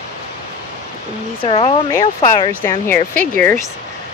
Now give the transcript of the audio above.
And these are all male flowers down here, figures.